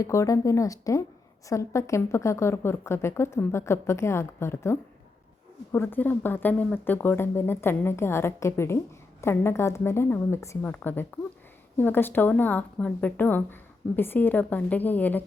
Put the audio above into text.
ಗೋಡಂಬಿನೂ ಅಷ್ಟೇ ಸ್ವಲ್ಪ ಕೆಂಪಗಾಗೋವರೆಗೂ ಹುರ್ಕೋಬೇಕು, ತುಂಬ ಕಪ್ಪಗೆ ಆಗಬಾರ್ದು. ಹುರಿದಿರೋ ಬಾದಾಮಿ ಮತ್ತು ಗೋಡಂಬಿನ ತಣ್ಣಗೆ ಆರಕ್ಕೆ ಬಿಡಿ. ತಣ್ಣಗಾದ ಮೇಲೆ ನಾವು ಮಿಕ್ಸಿ ಮಾಡ್ಕೋಬೇಕು. ಇವಾಗ ಸ್ಟೌವ್ನ ಆಫ್ ಮಾಡಿಬಿಟ್ಟು ಬಿಸಿ ಇರೋ ಬಾಣಲೆಗೆ ಏಲಕ್ಕಿ.